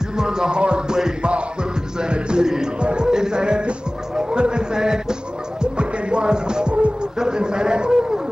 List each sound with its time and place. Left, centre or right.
0.2 s music: right
0.6 s a sound: right
1.2 s music: right
2.8 s a man's voice: right
3.1 s speech: right
4.1 s music: right
4.4 s a sound: right
5.6 s music: right
7.0 s a sound: right